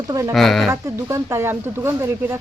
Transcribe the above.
করতে পারি না। কালকে রাতে দোকান, তাই আমি তো দোকানদারি করে।